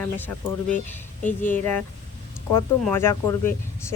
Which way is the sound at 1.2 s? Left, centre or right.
Left.